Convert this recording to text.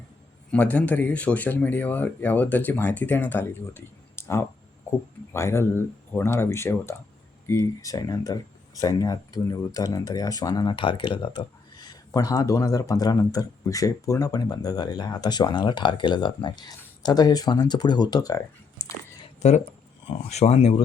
मध्यंतरी सोशल मीडियावर याबद्दलची माहिती देण्यात आलेली होती. हा खूप व्हायरल होणारा विषय होता की सैन्यातून निवृत्त झाल्यानंतर या श्वानांना ठार केलं जातं. पण हा 2015 नंतर विषय पूर्णपणे बंद झालेला आहे. आता श्वानाला ठार केलं जात नाही. तर आता हे श्वानांचं पुढे होतं काय? तर श्वान निवृत्त.